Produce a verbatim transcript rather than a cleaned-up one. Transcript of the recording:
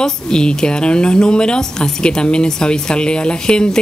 Y quedaron unos números, así que también eso avisarle a la gente.